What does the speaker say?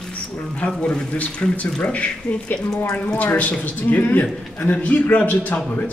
Hot water with this primitive brush. It's getting more and more. It's very sophisticated, yeah. And then he grabs the top of it.